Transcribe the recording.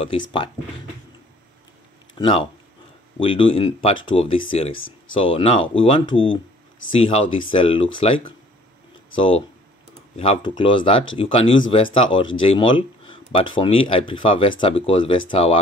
This part. Now we'll do in part 2 of this series. So now we want to see how this cell looks like. So we have to close that. You can use Vesta or Jmol, but for me I prefer Vesta because Vesta